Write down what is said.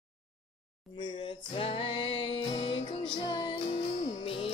เมื่อใจ ของฉันมี